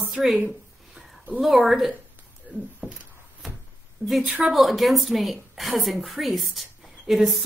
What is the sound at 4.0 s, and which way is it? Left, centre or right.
Speech, right.